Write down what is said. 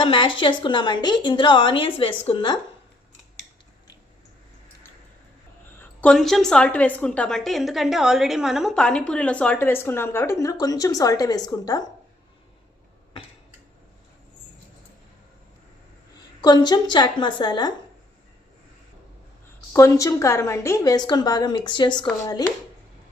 Mash చేసుకున్నామండి. ఇందులో onions వేసుకుందాం. కొంచెం సాల్ట్ వేసుకుంటామంటే, ఎందుకంటే ఆల్రెడీ మనము పానీపూరిలో సాల్ట్ వేసుకున్నాం కాబట్టి ఇందులో కొంచెం సాల్టే వేసుకుంటాం. కొంచెం చాట్ మసాలా, కొంచెం కారం అండి వేసుకొని బాగా మిక్స్ చేసుకోవాలి.